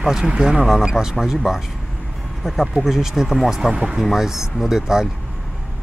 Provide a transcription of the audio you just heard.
Parte interna lá na parte mais de baixo. Daqui a pouco a gente tenta mostrar um pouquinho mais no detalhe.